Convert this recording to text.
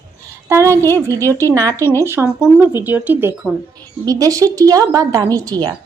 তার আগে ভিডিওটি না টেনে সম্পূর্ণ ভিডিওটি দেখুন। বিদেশি টিয়া বা দামি টিয়া।